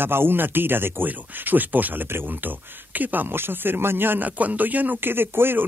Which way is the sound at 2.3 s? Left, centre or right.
Right.